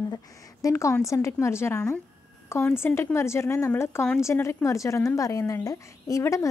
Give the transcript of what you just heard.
Then concentric മെർജറാണ്. Concentric മെർജറിനെ നമ്മൾ കോൺജനറിക് merger എന്നും പറയുന്നുണ്ട്. ഇവിടെ.